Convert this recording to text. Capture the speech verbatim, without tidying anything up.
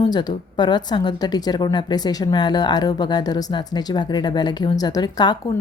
जातो. परवाच सांगत होता, टीचरकडून ॲप्रिसिएशन मिळालं. आरव बघा, दररोज नाचण्याची भाकरी डब्याला घेऊन जातो. आणि का कोण?